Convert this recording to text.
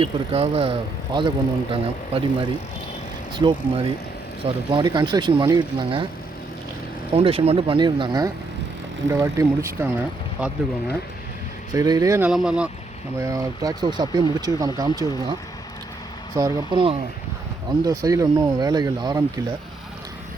இப்போருக்காக பாதை கொண்டு வந்துட்டாங்க, படி மாதிரி ஸ்லோப் மாதிரி. ஸோ அது மாதிரி கன்ஸ்ட்ரக்ஷன் பண்ணிக்கிட்டு இருந்தாங்க, ஃபவுண்டேஷன் மட்டும் பண்ணியிருந்தாங்க. இந்த வாட்டி முடிச்சுட்டாங்க, பார்த்துக்கோங்க. ஸோ இதே நிலமை தான். நம்ம ட்ராக்ஸ் ஒர்க்ஸ் அப்பயே முடிச்சு நம்ம காமிச்சிருந்தோம். ஸோ அதுக்கப்புறம் அந்த சைடில் இன்னும் வேலைகள் ஆரம்பிக்கல.